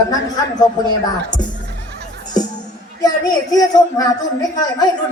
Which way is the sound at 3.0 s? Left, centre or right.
Centre.